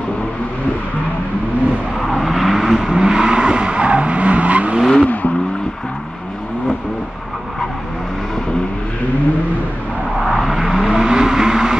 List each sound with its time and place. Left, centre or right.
2.0 s vehicle: centre; by 4.7 s right
5.0 s vehicle: left
10.6 s vehicle: centre